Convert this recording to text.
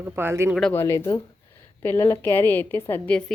పాలు కూడా బాగాలేదు. పిల్లల క్యారీ అయితే సర్దేసి.